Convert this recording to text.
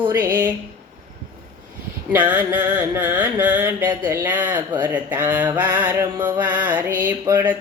રે. નાના નાના ડગલા ભરતા વારંવારે.